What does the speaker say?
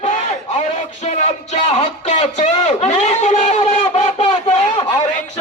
आरक्षण आमच्या हक्काचं. नाही कुणाच्या बापाचं. आरक्षण.